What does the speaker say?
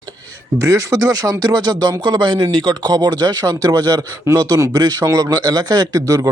বৃহস্পতিবার শান্তিরবাজার দমকল বাহিনীর নিকট খবর যায়, শান্তিরবাজার নতুন ব্রিজ সংলগ্ন এলাকায় একটি দুর্ঘটনা।